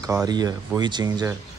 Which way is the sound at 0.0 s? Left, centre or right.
Centre.